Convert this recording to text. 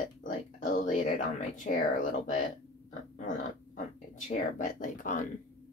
Like elevated on my chair a little bit. Well, not on my chair, but like on.